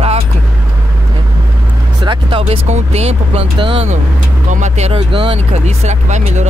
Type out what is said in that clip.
Fraco, né? Será que talvez com o tempo plantando, com a matéria orgânica ali, será que vai melhorando?